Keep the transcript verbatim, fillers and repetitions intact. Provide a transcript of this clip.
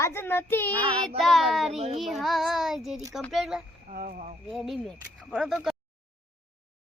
આજ નથી હા, બરોબર છે, તારી બરોબર. હાજરી. કમ્પ્લીટ. હા હા. રેડીમેડ આપણે તો.